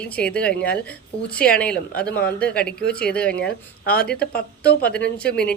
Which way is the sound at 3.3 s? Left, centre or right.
Left.